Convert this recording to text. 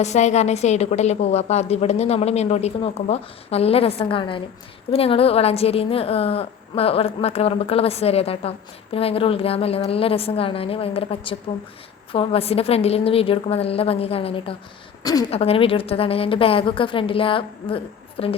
ബസ്സായ കാരണം ഈ സൈഡിൽ കൂടെ അല്ലേ പോവുക. അപ്പോൾ അത് ഇവിടുന്ന് നമ്മൾ മെയിൻ റോഡിലേക്ക് നോക്കുമ്പോൾ നല്ല രസം കാണാൻ. ഇപ്പോൾ ഞങ്ങൾ വളാഞ്ചേരിയിൽ നിന്ന് മക്കരപ്പറമ്പക്കുള്ള ബസ് കയറിയതാണ് കേട്ടോ. പിന്നെ ഭയങ്കര ഉൾഗ്രാമമല്ലേ, നല്ല രസം കാണാൻ, ഭയങ്കര പച്ചപ്പും. ബസ്സിന്റെ ഫ്രണ്ടിലിരുന്ന് വീഡിയോ എടുക്കുമ്പോൾ നല്ല ഭംഗി കാണാൻ കേട്ടോ. അപ്പോൾ അങ്ങനെ വീഡിയോ എടുത്തതാണ്. എന്റെ ബാഗൊക്കെ ഫ്രണ്ടിൽ.